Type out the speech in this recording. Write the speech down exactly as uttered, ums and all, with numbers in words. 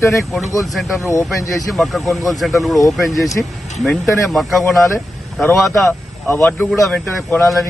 వెంటనే కొనుగోలు సెంటర్లు ఓపెన్ చేసి, మక్క కొనుగోలు సెంటర్లు కూడా ఓపెన్ చేసి వెంటనే మక్క కొనాలి. తర్వాత ఆ వడ్లు కూడా వెంటనే కొనాలని.